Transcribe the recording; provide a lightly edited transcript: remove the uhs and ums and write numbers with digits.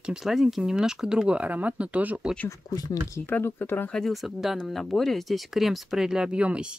Таким сладеньким, немножко другой аромат, но тоже очень вкусненький. Продукт, который находился в данном наборе, здесь крем-спрей для объема и